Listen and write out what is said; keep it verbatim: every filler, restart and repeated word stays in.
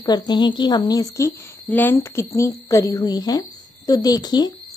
करते हैं कि हमने इसकी लेंथ कितनी करी हुई है। तो देखिए।